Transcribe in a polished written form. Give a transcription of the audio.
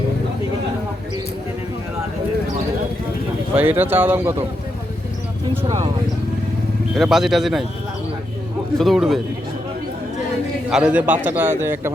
ভাই, এটা চাওয়া দাম কত? 300 টাকা। এটা বাজি টাজি নাই, শুধু উঠবে। আর এই যে বাচ্চাটা যে একটা।